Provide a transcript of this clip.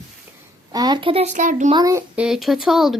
Arkadaşlar, dumanı kötü oldu.